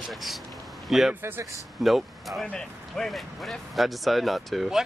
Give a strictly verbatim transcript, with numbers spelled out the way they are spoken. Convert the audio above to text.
Physics. Yep. Are you in physics? Nope. Oh. Wait a minute. Wait a minute. What if? I decided not to. What?